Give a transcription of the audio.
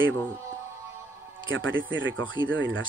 Debo, que aparece recogido en las